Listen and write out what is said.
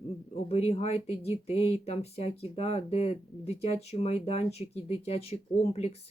оберігайте дітей, там всякі, да, де дитячі майданчики, дитячі комплекси.